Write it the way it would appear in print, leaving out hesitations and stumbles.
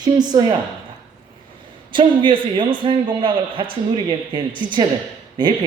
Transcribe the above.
힘써야 합니다. 천국에서 영생복락을 같이 누리게 될 지체들, 내 옆에.